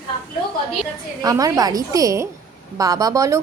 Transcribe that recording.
আমার বাড়িতে বাবা বলো।